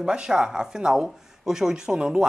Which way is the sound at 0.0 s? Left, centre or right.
Centre.